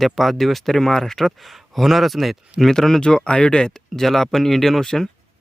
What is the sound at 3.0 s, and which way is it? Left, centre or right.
Speech, left.